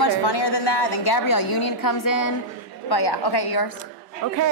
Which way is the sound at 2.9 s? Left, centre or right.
Left.